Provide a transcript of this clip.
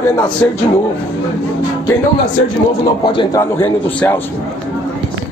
É nascer de novo. Quem não nascer de novo não pode entrar no reino dos céus.